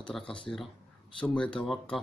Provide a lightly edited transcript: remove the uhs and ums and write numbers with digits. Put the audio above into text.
فترة قصيرة ثم يتوقف.